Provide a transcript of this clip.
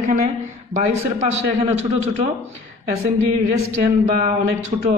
এখানে বায়োসের পাশে এখানে ছোট ছোট এসএমডি রেস্টেন বা অনেক ছোট।